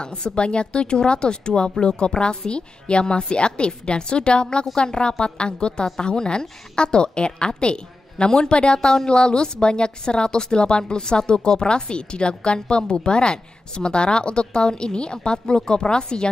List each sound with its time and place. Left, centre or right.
0.0 s a woman's voice: left